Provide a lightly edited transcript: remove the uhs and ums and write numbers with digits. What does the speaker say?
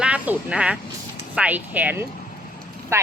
ล่าสุดนะคะ ใส่แขน